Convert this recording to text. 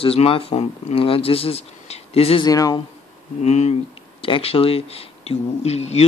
This is my phone. This is you know, actually.